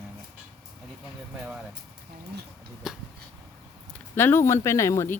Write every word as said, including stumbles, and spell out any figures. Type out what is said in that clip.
อันนี้ต้องเรียกแม่ว่าอะไร แล้วลูกมันไปไหนหมดอี